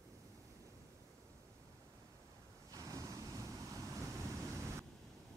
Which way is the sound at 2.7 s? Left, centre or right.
Right.